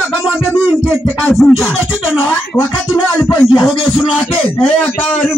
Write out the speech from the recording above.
Akamwambia mimi ndiye nitakayefunga. Kingochute Noa Wakati Noa alipoingia, kokesunote.